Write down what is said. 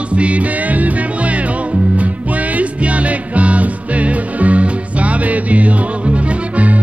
Sin él me muero, pues te alejaste, sabe Dios.